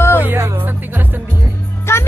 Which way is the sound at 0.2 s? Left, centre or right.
Right.